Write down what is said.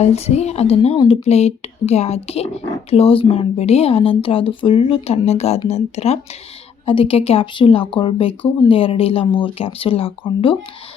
ಕಲಸಿ ಅದನ್ನು ಒಂದು ಪ್ಲೇಟ್ಗೆ ಹಾಕಿ ಕ್ಲೋಸ್ ಮಾಡಿಬಿಡಿ. ಆನಂತರ ಅದು ಫುಲ್ಲು ತಣ್ಣಗಾದ ನಂತರ ಅದಕ್ಕೆ ಕ್ಯಾಪ್ಸೂಲ್ ಹಾಕ್ಕೊಳ್ಬೇಕು. ಒಂದು 2 ಇಲ್ಲ 3 ಕ್ಯಾಪ್ಸೂಲ್ ಹಾಕ್ಕೊಂಡು.